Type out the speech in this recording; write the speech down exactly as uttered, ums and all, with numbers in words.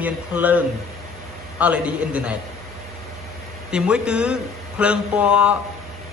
មានភ្លើង L E D Internet។ ទីមួយគឺភ្លើងពណ៌។